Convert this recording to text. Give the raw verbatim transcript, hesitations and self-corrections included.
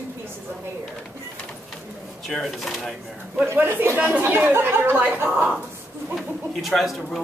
Pieces of hair. Jared is a nightmare. What, what has he done to you that you're like, ah? He tries to rule.